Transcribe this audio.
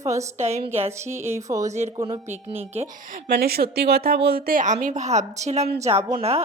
First time গেছি এই ফৌজের কোনো পিকনিকে। মানে সত্যি কথা বলতে আমি ভাবছিলাম যাব না।